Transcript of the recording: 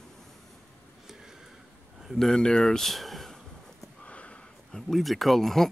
And then there's, I believe they call them hump